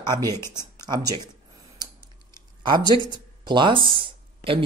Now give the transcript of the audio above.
Object. Object. Object plus.